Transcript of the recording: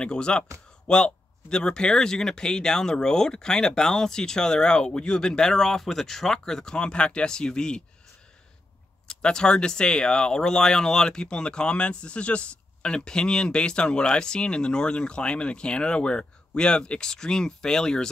Of goes up. Well, the repairs you're going to pay down the road kind of balance each other out. Would you have been better off with a truck or the compact SUV? That's hard to say. I'll rely on a lot of people in the comments. This is just an opinion based on what I've seen in the northern climate of Canada, where we have extreme failures.